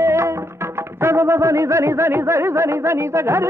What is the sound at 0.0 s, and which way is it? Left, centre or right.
Music, right.